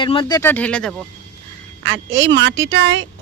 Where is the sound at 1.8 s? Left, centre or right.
Right.